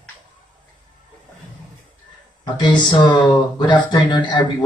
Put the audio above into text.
Okay, so good afternoon, everyone.